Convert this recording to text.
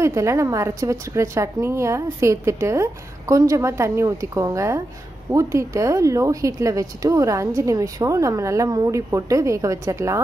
இதில் நம்ம அரைச்சி வச்சுருக்கிற சட்னியை சேர்த்துட்டு கொஞ்சமாக தண்ணி ஊற்றிக்கோங்க. ஊற்றிட்டு லோ ஹீட்டில் வச்சுட்டு ஒரு 5 நிமிஷம் நம்ம நல்லா மூடி போட்டு வேக வச்சிடலாம்.